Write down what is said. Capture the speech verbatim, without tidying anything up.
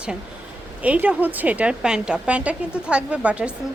এইটা হচ্ছে এটার প্যান্টটা। প্যান্টটা কিন্তু থাকবে বাটার সিল্ক।